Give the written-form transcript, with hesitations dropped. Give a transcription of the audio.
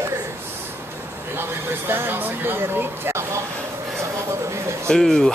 Está a nombre de Richard. Ooh.